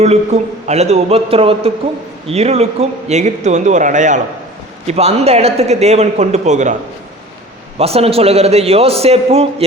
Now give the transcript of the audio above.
இருளுக்கும் அல்லது உபத்திரவத்துக்கும் இருளுக்கும் எகிப்து வந்து ஒரு அடையாளம். இப்போ அந்த இடத்துக்கு தேவன் கொண்டு போகிறார். வசனம் சொல்லுகிறது, யோசேப்பு.